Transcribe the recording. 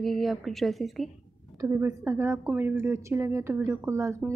लगेगी आपकी ड्रेसेस की। तो व्यूअर्स, अगर आपको मेरी वीडियो अच्छी लगे तो वीडियो को लाजमी।